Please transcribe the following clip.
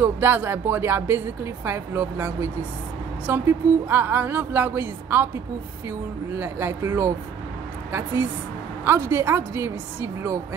So that's why, but there are basically 5 love languages. Some people, love language is how people feel like love. That is, how do they receive love?